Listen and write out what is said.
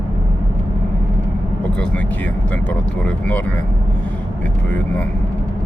Показники температури в нормі. Відповідно,